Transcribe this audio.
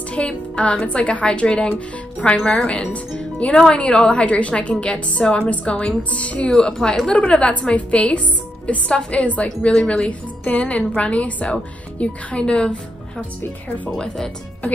Tape. It's like a hydrating primer, and you know I need all the hydration I can get, so I'm just going to apply a little bit of that to my face. This stuff is like really, really thin and runny, so you kind of have to be careful with it. Okay.